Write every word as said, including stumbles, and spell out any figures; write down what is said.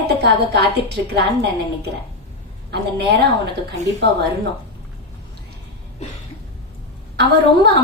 நேரத்துக்காக காத்துட்டு இருக்கிறான்னு நான் நினைக்கிறேன். அந்த நேரம் அவனுக்கு கண்டிப்பா வரணும். அவன் ரொம்ப.